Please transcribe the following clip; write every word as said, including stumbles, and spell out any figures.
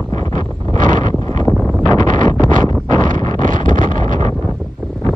(no speech)